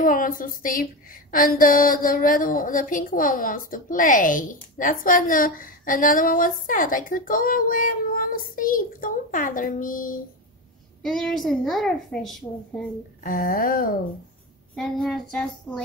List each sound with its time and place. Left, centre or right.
0.0 s a woman's voice: left
11.0 s a woman's voice: centre
13.2 s a sound: left
14.8 s a woman's voice: centre